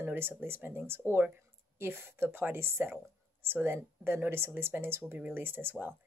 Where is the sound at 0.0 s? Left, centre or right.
Right.